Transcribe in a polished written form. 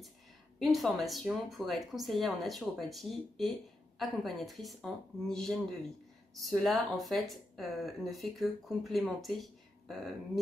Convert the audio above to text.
Une formation pour être conseillère en naturopathie et accompagnatrice en hygiène de vie. Cela, en fait, ne fait que complémenter